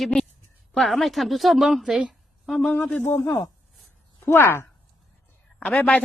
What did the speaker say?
ลิปนี้ พวกเอามาให้ท่านผู้ชมเบิ่งสิ มาเบิ่งเอาไปบ่มเฮา พวก เอา บ๊ายบาย